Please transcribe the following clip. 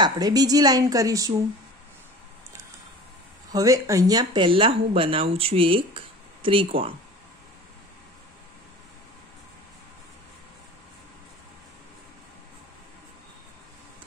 આપણે બીજી લાઈન કરીશું. હવે અહીંયા પહેલાં હું બનાવું છું એક ત્રિકોણ.